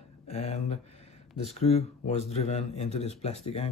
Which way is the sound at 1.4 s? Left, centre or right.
Centre.